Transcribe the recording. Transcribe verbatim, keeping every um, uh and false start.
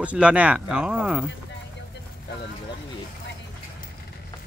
Lên nè. Đó. Cá linh lắm quý vị.